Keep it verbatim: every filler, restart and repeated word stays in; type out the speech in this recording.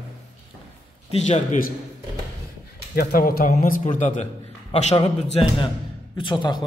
Digər bir yataq otağımız buradadır. Aşağı büdcə ilə üç otaqlı.